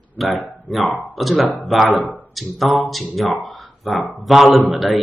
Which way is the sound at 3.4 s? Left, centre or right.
Centre.